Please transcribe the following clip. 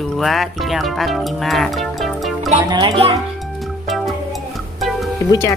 2, 3, 4, 5. Mana lagi ya? Ibu cari.